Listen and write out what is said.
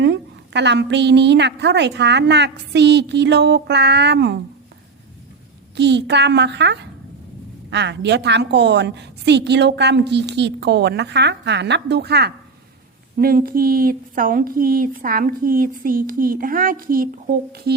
กะหล่ำปลีนี้หนักเท่าไหร่คะ หนัก 4 กิโลกรัม กี่กรัมอะคะ เดี๋ยวถามก่อน 4 กิโลกรัมกี่ขีดก่อนนะคะ นับดูค่ะ 1 ขีด 2 ขีด 3 ขีด 4 ขีด 5 ขีด 6 ขีด